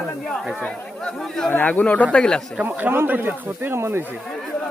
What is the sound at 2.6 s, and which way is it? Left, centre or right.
Speech, right.